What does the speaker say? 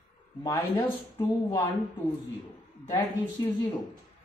Minus 2120, that gives you 0.